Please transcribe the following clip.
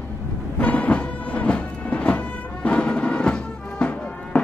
(no speech)